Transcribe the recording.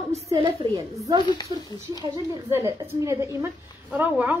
و6000 ريال. الزاز والتفركو شي حاجة اللي غزاله، الاثمنه دائما روعه.